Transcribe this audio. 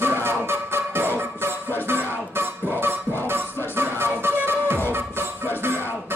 Сожрал, сожрал.